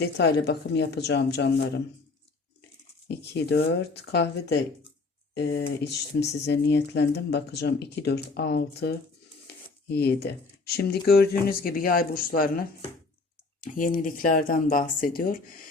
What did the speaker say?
Detaylı bakım yapacağım canlarım. 2, 4 kahve de içtim, size niyetlendim. Bakacağım. 2, 4, 6, 7. Şimdi gördüğünüz gibi yay burçlarını yeniliklerden bahsediyor.